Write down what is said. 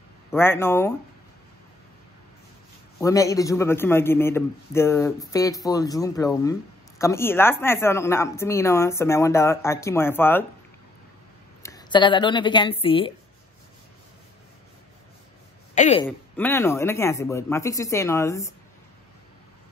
Right now, when I eat the June plum, Kimo give me the faithful June plum. Come eat last night, so nothing happened to me, you know. So I wonder if Kimo fault. So guys, I don't know if you can see. Anyway, I don't know, you can't see, but my fixed retainers.